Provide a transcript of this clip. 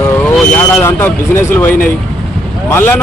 ఏడాది అంతా బిజినెస్లు పోయినాయి. మళ్ళా.